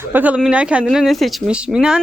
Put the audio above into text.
Bakalım Mina kendine ne seçmiş? Mina.